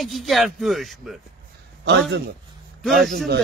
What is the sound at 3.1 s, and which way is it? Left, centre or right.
Speech, right.